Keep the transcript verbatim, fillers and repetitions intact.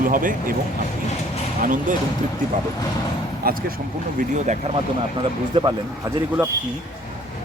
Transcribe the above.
হবে এবং আপনি আনন্দ এবং তৃপ্তি পাবেন। আজকে সম্পূর্ণ ভিডিও দেখার মাধ্যমে আপনারা বুঝতে পারলেন হাজারি গোলাপ কী।